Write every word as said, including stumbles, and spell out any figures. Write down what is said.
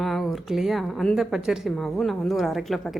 மாவு இருக்கு இல்லையா, அந்த பச்சரிசி மாவும் நான் வந்து ஒரு அரை கிலோ பாக்கெட்.